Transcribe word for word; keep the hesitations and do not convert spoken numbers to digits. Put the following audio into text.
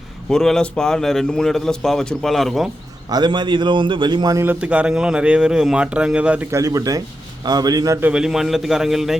ஒருவேளை ஸ்பா ரெண்டு மூணு இடத்துல ஸ்பா வச்சுருப்பாலாம் இருக்கும். அதே மாதிரி இதில் வந்து வெளி மாநிலத்துக்காரங்களும் நிறைய பேர் மாட்டுறாங்கதாட்டு கேள்விப்பட்டேன். வெளிநாட்டு வெளி மாநிலத்துக்காரங்கள்னே.